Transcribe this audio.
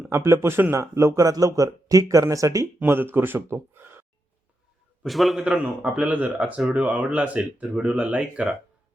आपल्या पशूंना लवकरात लवकर ठीक करण्यासाठी मदत करू शकतो. पशुपालक मित्रांनो, आपल्याला जर आजचा व्हिडिओ आवडला असेल तर व्हिडिओला लाईक करा.